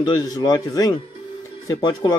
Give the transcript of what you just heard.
Dois slots, hein? Você pode colocar.